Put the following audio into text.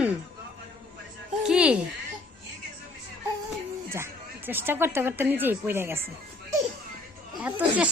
কি যা চেষ্টা করতে করতে নিজেই পড়ে গেছে। এত চেষ্টা।